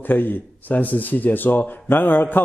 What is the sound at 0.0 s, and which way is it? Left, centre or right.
A man's voice, left.